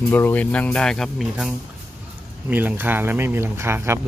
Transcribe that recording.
บริเวณนั่งได้ครับมีทั้ง มีหลังคาและไม่มีหลังคาครับ